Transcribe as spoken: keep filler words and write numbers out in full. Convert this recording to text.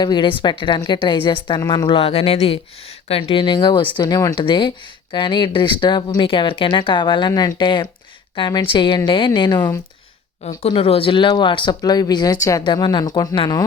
Videos పెట్టడానికి try చేస్తాను. మన వ్లాగ్ అనేది కంటిన్యూగా వస్తూనే ఉంటుంది. కానీ ఈ డ్రెస్ డ్రాప్ మీకు ఎవరికైనా కావాలని అంటే కామెంట్ చేయండి. నేను కొన్ని రోజుల్లో వాట్సాప్లో ఈ బిజినెస్ చేద్దామని అనుకుంటున్నాను.